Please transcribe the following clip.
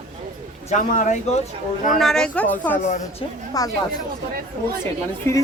জামা 2.5 গজ, ওড়না 2.5 গজ, ফল সালোয়ার হচ্ছে 5 গজ। ফুল সেট, মানে ফ্রি।